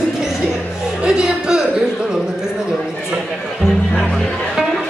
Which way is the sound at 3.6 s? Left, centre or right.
Centre.